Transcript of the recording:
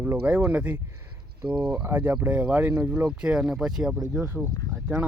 Vlog આવ્યો નથી. તો આજ આપણે વાડીનો જ વ્લોગ છે અને પછી આપણે જોશું આ ચણા.